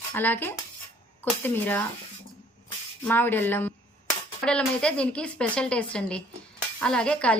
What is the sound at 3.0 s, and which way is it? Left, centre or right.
A woman's voice, centre.